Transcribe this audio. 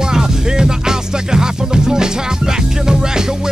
Wild in the aisle, stacking high from the floor, time back in the rack.